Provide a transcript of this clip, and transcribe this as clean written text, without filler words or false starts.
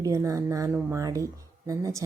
ವಿಡಿಯೋನ ನಾನು ಮಾಡಿ ನನ್ನ.